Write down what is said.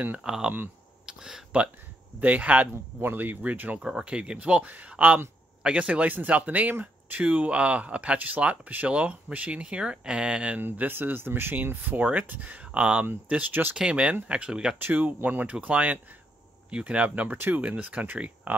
But they had one of the original arcade games. Well, I guess they licensed out the name to a Pachislot, a Pachillo machine here, and this is the machine for it. This just came in. Actually, we got two. One went to a client. You can have number two in this country.